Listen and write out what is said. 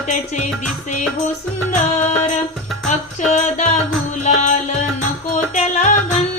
त्याचे दिसे हो सुंदर. अक्षदा गुलाल नको त्याला.